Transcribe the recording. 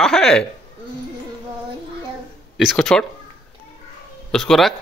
है? इसको छोड़, उसको रख।